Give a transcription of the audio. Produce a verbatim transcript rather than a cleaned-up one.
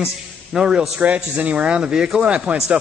No real scratches anywhere on the vehicle, and I point stuff.